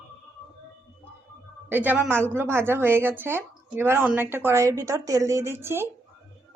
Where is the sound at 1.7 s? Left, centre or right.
Centre.